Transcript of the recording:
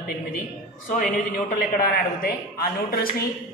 8. So 8 neutral ఎక్కడ అని అడిగితే ఆ న్యూట్రల్స్ని